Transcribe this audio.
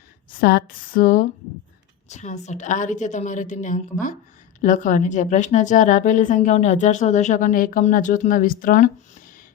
766. આ રીતે તમારે તેને અંકમાં લખવાની છે. પ્રશ્ન 4, આપેલી સંખ્યાઓને હજાર, સો, દશક અને એકમના જૂથમાં વિસ્તરણ.